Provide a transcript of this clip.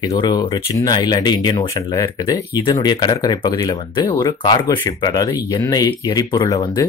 இது ஒரு சின்ன ஐலாண்டு இந்தியன் ஓஷனில் இருக்குது. இதனுடைய கடற்கரை பகுதியில் வந்து ஒரு கார்கோ ஷிப், அதாவது எண்ணெய் எரிபொருளை வந்து